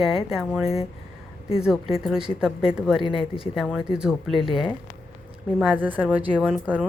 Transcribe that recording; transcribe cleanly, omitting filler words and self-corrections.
आहे, त्यामुळे ती झोपली. थोडीशी तब्येत बरी नाही तिची, त्यामुळे ती झोपलेली आहे. मी माझं सर्व जेवण करून.